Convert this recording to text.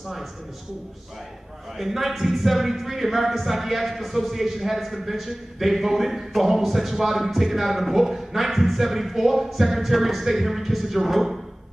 Science in the schools. Right. In 1973, the American Psychiatric Association had its convention. They voted for homosexuality to be taken out of the book. 1974, Secretary of State Henry Kissinger wrote.